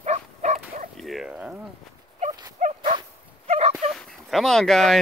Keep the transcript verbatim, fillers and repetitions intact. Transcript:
Yeah. Come on, guys.